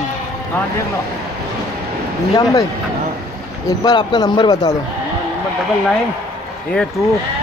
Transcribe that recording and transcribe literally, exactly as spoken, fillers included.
हाँ देख लो। निजाम भाई, एक बार आपका नंबर बता दो। Number double nine eight two.